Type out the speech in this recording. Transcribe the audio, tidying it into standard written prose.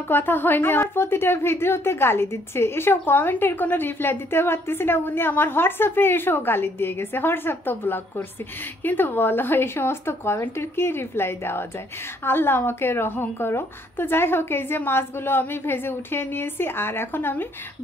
কথা হয়নি। আমার প্রতিটা ভিডিওতে গালি দিচ্ছে, এসব কমেন্টের কোনো রিপ্লাই দিতে পারতেছি না। উনি আমার হোয়াটসঅ্যাপে এসেও গালি দিয়ে গেছে, হোয়াটসঅ্যাপ তো ব্লক করছি, কিন্তু বলো এই সমস্ত কমেন্টের কি রিপ্লাই দেওয়া যায়? আল্লাহ আমাকে রহম করো। তো যাই হোক, এই যে মাছগুলো আমি ভেজে উঠিয়ে নিয়েছি, আর এখন আমি